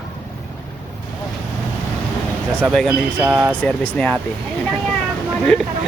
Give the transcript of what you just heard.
Sasabay kami sa service ni ate.